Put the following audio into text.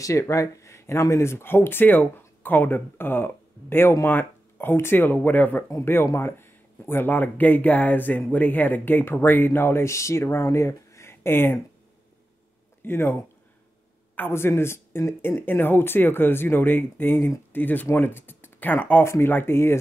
Shit, right? And I'm in this hotel called the Belmont Hotel or whatever on Belmont, where a lot of gay guys and where they had a gay parade and all that shit around there. And, you know, I was in this in the hotel because, you know, they just wanted to kind of off me like they is.